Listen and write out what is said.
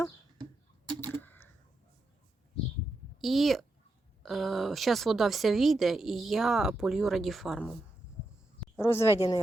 І зараз вода вся війде, і я полью радіфармом. Розведений.